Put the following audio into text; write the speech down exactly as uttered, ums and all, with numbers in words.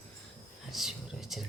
அரிசி ஊற வச்சுருக்கேன்.